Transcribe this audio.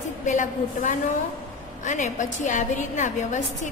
પહેલાં ઘૂંટવાનો અને પછી આવી રીતના વ્યવસ્થિત.